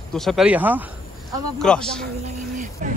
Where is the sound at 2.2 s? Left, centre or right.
Right.